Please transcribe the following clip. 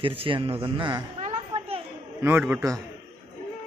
ಕಿರ್ಚಿ ಅನ್ನೋದನ್ನು ನೋಡಿಬಿಟ್ಟು.